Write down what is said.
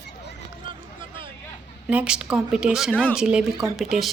Next competition jalebi competition.